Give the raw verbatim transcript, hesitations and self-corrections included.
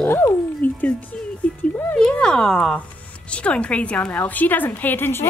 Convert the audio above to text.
Oh, he's so cute. Yeah. She's going crazy on the elf. She doesn't pay attention.